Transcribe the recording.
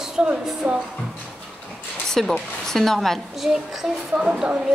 Sur le fort. C'est bon, c'est normal. J'ai écrit fort dans le.